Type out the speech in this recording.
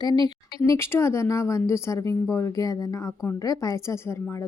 Next ಅದನ್ನು ಒಂದು serving ಬೌಲ್ಗೆ ಅದನ್ನು ಹಾಕ್ಕೊಂಡ್ರೆ ಪಾಯಸ ಸರ್ವ್ ಮಾಡೋದು.